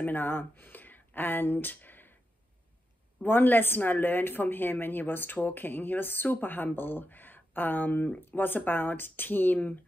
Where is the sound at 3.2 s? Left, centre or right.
Left.